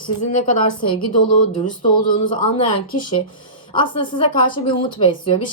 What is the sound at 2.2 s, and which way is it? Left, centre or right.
Speech, centre.